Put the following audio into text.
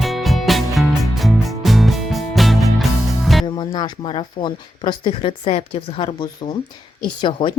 Наш марафон простих рецептів з гарбузу. І сьогодні